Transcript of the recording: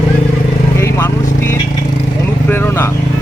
এই মানুষটির অনুপ্রেরণা।